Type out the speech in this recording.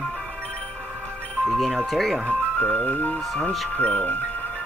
We gain Altaria Bros. Honchkrow.